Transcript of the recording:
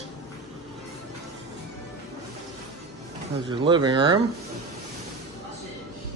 There's your living room.